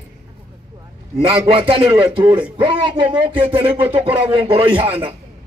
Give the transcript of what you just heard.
Na ngwatanĩro ĩtũre. Korwo ũguo mũkĩte nĩguo tũkoragwo ngoro ihana.